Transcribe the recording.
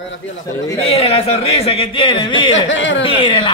Mire la sonrisa que tiene, mire, mire la.